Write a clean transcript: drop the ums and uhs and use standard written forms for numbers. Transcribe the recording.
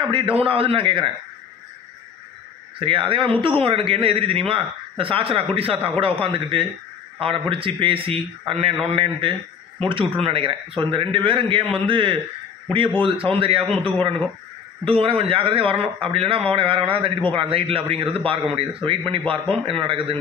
அப்படியே டவுன் ஆகுதுன்னு நான் கேட்குறேன். சரியா? அதே மாதிரி முத்துக்குமரனுக்கு என்ன எதிரி தெரியுமா? இந்த சாச்சனா குட்டி சாத்தான் கூட உட்காந்துக்கிட்டு அவனை பிடிச்சி பேசி அண்ணன் நொன்னேன்ட்டு முடிச்சு விட்ருன்னு நினைக்கிறேன். ஸோ இந்த ரெண்டு பேரும் கேம் வந்து முடிய போகுது, சௌந்தர்யாவுக்கும் முத்துக்குமரனுக்கும். முத்துக்குமரன் கொஞ்சம் ஜாக்கிரதையாக வரணும், அப்படி இல்லைன்னா அவனை வேறு வேணா தட்டிட்டு போகிறான் அந்த ஹைட்டில் அப்படிங்கிறது பார்க்க முடியுது. ஸோ வெயிட் பண்ணி பார்ப்போம் என்ன நடக்குதுன்னு.